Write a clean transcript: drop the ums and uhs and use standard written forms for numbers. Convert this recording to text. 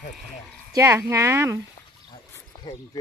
จ้ะ งาม